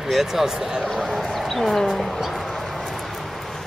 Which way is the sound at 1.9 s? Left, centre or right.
Centre.